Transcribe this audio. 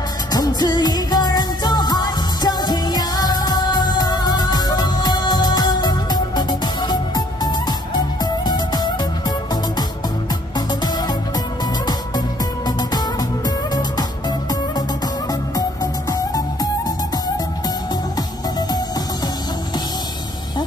从此一个人走海角天涯。